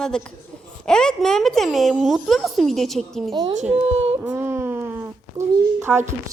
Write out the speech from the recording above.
Anladık. Evet Mehmet Emir, mutlu musun video çektiğimiz için? Takipçi.